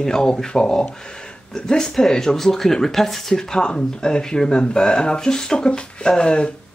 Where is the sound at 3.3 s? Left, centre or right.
Left.